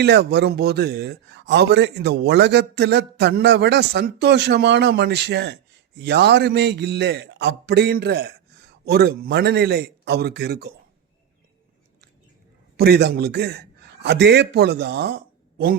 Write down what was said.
வரும்போது அவர் இந்த உலகத்தில் தன்னை விட சந்தோஷமான மனுஷன் யாருமே இல்லை அப்படின்ற ஒரு மனநிலை அவருக்கு இருக்கும். புரியுதா உங்களுக்கு? அதே போலதான்.